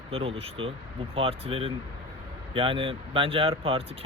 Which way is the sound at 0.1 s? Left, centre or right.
Right.